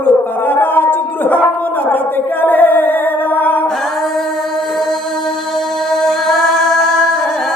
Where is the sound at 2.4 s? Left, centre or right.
Left.